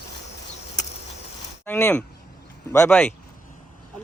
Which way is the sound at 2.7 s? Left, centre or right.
Centre.